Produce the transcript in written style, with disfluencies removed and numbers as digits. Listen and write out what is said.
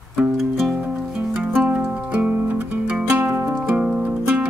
(no speech)